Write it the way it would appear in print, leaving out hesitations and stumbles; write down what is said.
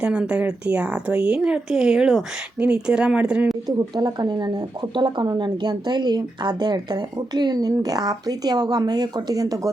ಅಂತ ಹೇಳ್ತೀಯಾ ಅಥವಾ ಏನು ಹೇಳ್ತೀಯ ಹೇಳು. ನೀನು ಈ ಥರ ಮಾಡಿದ್ರೆ ನೀನು ಪ್ರೀತಿ ಹುಟ್ಟಲ್ಲ ಕಣೆ, ನಾನು ಹುಟ್ಟಲ್ಲ ಕಣೋ ನನಗೆ ಅಂತ ಇಲ್ಲಿ ಆದ್ಯ ಹೇಳ್ತಾರೆ. ಹುಟ್ಟಲಿ, ನಿನಗೆ ಆ ಪ್ರೀತಿ ಯಾವಾಗ ಅಮ್ಮಗೆ ಕೊಟ್ಟಿದೆ ಅಂತ.